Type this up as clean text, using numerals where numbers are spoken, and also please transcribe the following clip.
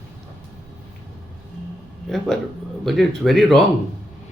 हे फार म्हणजे it's very wrong.